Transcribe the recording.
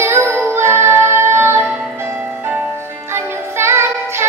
New world, a new fantastic.